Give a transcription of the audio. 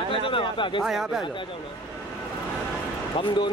हाँ यहाँ पे आ जाओ। हम दोनों।